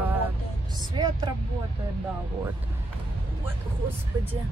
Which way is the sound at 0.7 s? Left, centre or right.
Centre.